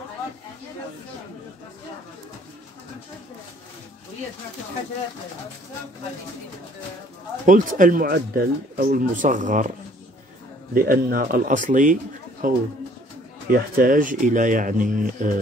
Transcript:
قلت المعدل أو المصغر لأن الأصلي أو يحتاج إلى يعني.